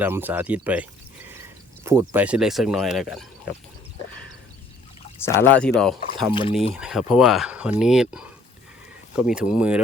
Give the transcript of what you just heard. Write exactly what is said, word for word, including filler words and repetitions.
ดำสาธิตไป พูดไปสักเล็กสักน้อยแล้วกันครับ สาระที่เราทำวันนี้นะครับ เพราะว่าวันนี้ ก็มีถุงมือ